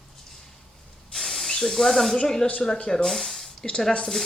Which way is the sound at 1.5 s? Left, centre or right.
Centre.